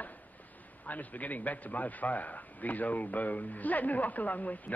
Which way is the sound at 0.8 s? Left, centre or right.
Left.